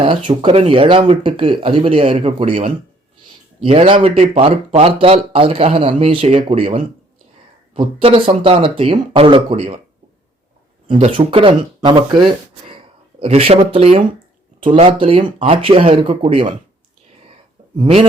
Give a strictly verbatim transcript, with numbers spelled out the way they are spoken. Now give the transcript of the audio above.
சுக்கிரன் ஏழாம் வீட்டுக்கு அதிபதியாக இருக்கக்கூடியவன், ஏழாம் வீட்டை பார் பார்த்தால் அதற்காக நன்மையை செய்யக்கூடியவன், புத்திர சந்தானத்தையும் அருளக்கூடியவன். இந்த சுக்கிரன் நமக்கு ரிஷபத்திலையும் துலாத்திலையும் ஆட்சியாக இருக்கக்கூடியவன். மீன.